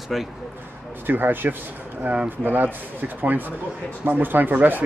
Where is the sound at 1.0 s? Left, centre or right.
Right.